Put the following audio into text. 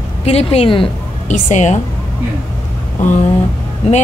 필리핀 있어요? 예.